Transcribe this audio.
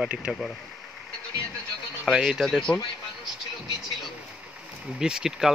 বাটিকটা করা। আর এইটা দেখুন বিস্কিট কালার।